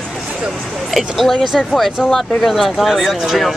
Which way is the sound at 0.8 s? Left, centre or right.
Centre.